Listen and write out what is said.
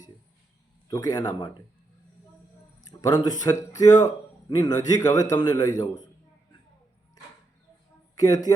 છે, તો કે એના માટે. પરંતુ સત્યની નજીક હવે તમને લઈ જાઉં છું કે અત્યારે.